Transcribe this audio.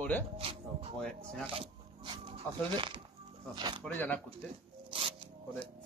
これ？そう、ここへ背中。あ、それで。そうそう。これじゃなくて、これ。